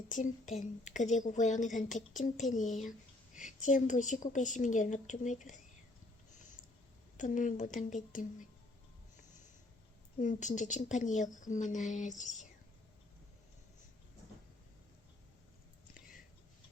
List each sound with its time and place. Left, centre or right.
0.1 s a woman's voice: left
7.2 s a woman's voice: left
10.2 s a woman's voice: left
16.0 s whispering: centre